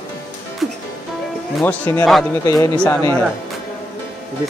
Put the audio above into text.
Most senior आदमी का यही निशानी है।